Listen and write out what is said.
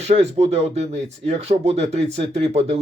6 буде одиниць. І якщо буде 33 поділити